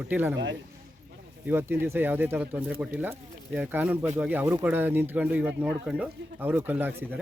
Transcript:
ಕೊಟ್ಟಿಲ್ಲ ನಮಗೆ. ಇವತ್ತಿನ ದಿವಸ ಯಾವುದೇ ಥರ ತೊಂದರೆ ಕೊಟ್ಟಿಲ್ಲ. ಕಾನೂನುಬದ್ಧವಾಗಿ ಅವರು ಕೂಡ ನಿಂತ್ಕೊಂಡು ಇವತ್ತು ನೋಡ್ಕೊಂಡು ಅವರು ಕಲ್ಲು ಹಾಕ್ಸಿದ್ದಾರೆ.